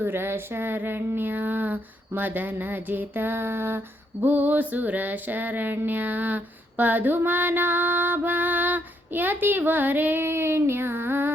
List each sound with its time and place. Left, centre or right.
0.0 s music: right